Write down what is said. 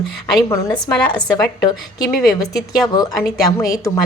आणि म्हणूनच मला असं वाटतं की मी व्यवस्थित यावं आणि त्यामुळे तुम्हाला.